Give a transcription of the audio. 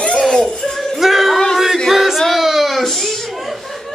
Oh, Merry Christmas!